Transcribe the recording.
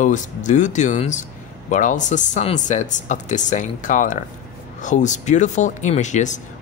Blue dunes, but also sunsets of the same color, whose beautiful images.